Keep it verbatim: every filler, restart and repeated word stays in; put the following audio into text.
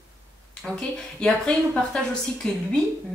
Ok? Et après, il nous partage aussi que lui,